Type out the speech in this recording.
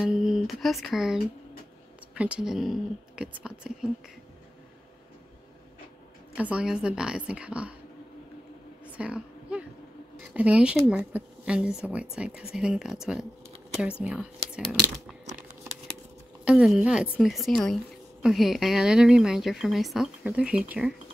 And the postcard is printed in good spots, I think. As long as the bat isn't cut off. So, yeah. I think I should mark what end is the white side because I think that's what throws me off. So, other than that, it's smooth sailing. Okay, I added a reminder for myself for the future.